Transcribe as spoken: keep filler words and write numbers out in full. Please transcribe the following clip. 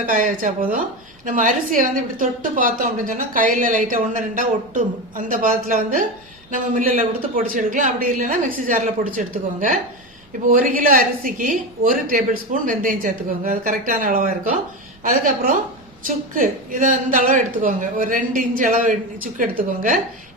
காய வச்சா போதும். நம்ம அரிசியை வந்து இப்படி தொட்டு பார்த்தோம் அப்படின்னு சொன்னால் கையில் லைட்டாக ஒன்று ரெண்டாக ஒட்டும். அந்த பதத்தில் வந்து நம்ம மில்லில் கொடுத்து பொடிச்சு எடுக்கலாம். அப்படி இல்லைன்னா மிக்சி ஜாரில் பொடிச்சு எடுத்துக்கோங்க. இப்போ ஒரு கிலோ அரிசிக்கு ஒரு டேபிள் ஸ்பூன் வெந்தயம் சேர்த்துக்கோங்க. அது கரெக்டான அளவாக இருக்கும். அதுக்கப்புறம் சுக்கு இதை அந்த அளவு எடுத்துக்கோங்க. ஒரு ரெண்டு இன்ச்சு அளவு சுக்கு எடுத்துக்கோங்க.